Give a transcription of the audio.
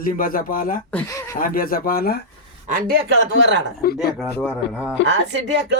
लिंबाचा पाला, आंब्याचा पाला. आणि ढेकळात वराडा. ढेकळात वराड हा. असे ढेकळ.